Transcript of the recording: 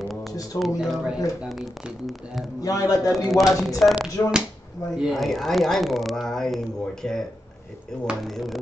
Just told me the other day. Y'all ain't like that new YG Tech joint? Like, Yeah. I ain't gonna lie, I ain't gonna cat. It wasn't. It